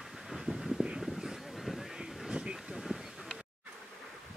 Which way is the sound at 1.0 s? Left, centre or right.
Centre.